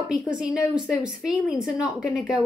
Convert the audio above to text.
Because he knows those feelings are not going to go